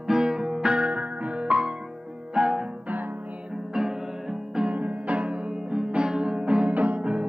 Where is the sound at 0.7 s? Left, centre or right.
Right.